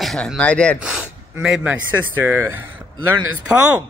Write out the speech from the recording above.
My dad made my sister learn his poem.